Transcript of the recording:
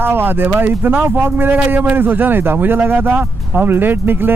बात है भाई, इतना फॉग मिलेगा ये मैंने सोचा नहीं था। मुझे लगा था हम लेट निकले।